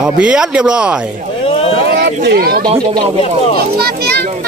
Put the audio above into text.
เอาเบียดเรียบร้อย เบาๆ เบาๆ เบาๆ